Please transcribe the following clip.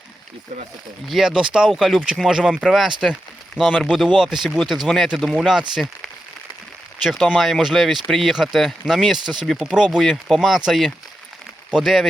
І привезти теж. Є доставка, Любчик може вам привезти. Номер буде в описі, будете дзвонити, домовлятися. Чи хто має можливість приїхати на місце, собі попробує, помацає, подивиться.